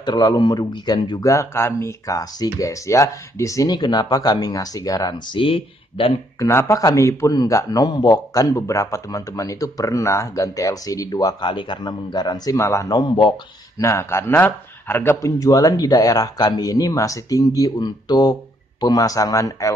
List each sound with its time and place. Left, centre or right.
0.0 s speech: left
1.2 s speech: left
3.7 s speech: left
5.3 s a man's voice: left
6.4 s speech: left
7.9 s speech: left
11.4 s speech: left
12.5 s speech: left
12.9 s a man's voice: left
13.7 s speech: left
15.2 s speech: left